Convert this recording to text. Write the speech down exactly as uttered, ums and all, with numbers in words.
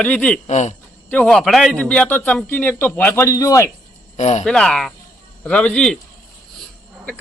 હતી. હા. તે હોફડાઈ હતી, બે તો ચમકીને એક તો ભોય પડી ગયો હોય. હા. પેલા રવજી.